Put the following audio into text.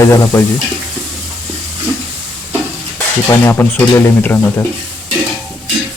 झाला पाहिजे. हे पाणी आपण सोडलेलं आहे मित्रांनो त्यात.